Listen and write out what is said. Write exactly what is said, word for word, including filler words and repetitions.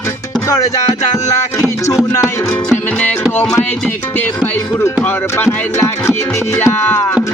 দরজা জানলা কিছু নাই, কেমনে তোমায় দেখতে পাই? গুরু ঘর বানাইলা কি দিয়া?